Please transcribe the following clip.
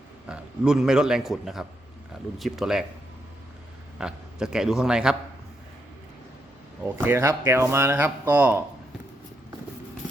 รุ่นไม่ลดแรงขุดนะครับรุ่นชิปตัวแรก จะแกะดูข้างในครับ โอเคนะครับ แกะออกมานะครับก็